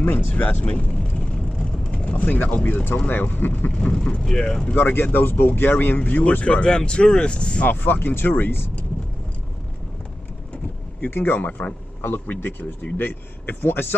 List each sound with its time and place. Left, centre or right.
0.0 s speech: left
0.6 s speech: left
1.1 s vehicle: left
2.1 s speech: left
3.1 s speech: left
3.7 s speech: left
4.7 s speech: left
5.9 s speech: left
7.6 s speech: left
11.0 s speech: left
11.3 s speech: left
12.4 s speech: left